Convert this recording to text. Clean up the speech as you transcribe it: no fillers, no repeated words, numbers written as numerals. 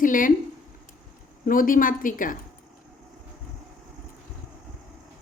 ছিলেন নদীমাতৃকা।